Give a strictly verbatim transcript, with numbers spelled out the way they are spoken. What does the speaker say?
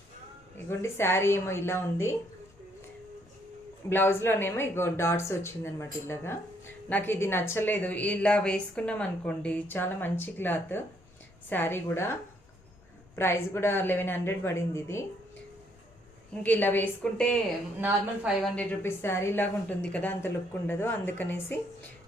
ఇగోండి, శారీ ఏమో ఇలా ఉంది. బ్లౌజ్లోనేమో ఇగో డాట్స్ వచ్చిందనమాట ఇలాగా. నాకు ఇది నచ్చలేదు. ఇలా వేసుకున్నాం అనుకోండి, చాలా మంచి క్లాత్. శారీ కూడా ప్రైస్ కూడా లెవెన్ హండ్రెడ్ పడింది ఇది. ఇంక ఇలా వేసుకుంటే normal five hundred rupees sari లాగా ఉంటుంది కదా, అంత లుక్ ఉండదు. అందుకనేసి.